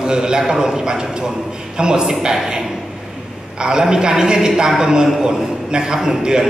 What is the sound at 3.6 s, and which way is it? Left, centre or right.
A man's voice, centre.